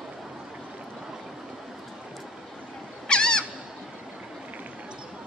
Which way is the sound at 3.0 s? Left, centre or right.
Left.